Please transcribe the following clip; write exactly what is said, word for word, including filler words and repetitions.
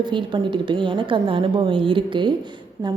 Feel பண்ணிகிட்டு இருப்பீங்க. எனக்கு அந்த அனுபவம் இருக்குது. நம்ம.